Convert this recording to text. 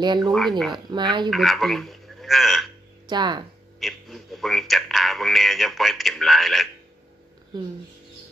แล่นลงอยู่นี่แหละ มาอยู่เบิดปี เออ จ้า เอฟซีก็เบิ่งจัดหาเบิ่งแน่ อย่าปล่อยถิ่มหลายเลย